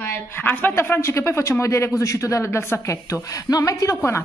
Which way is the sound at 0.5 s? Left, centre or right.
Left.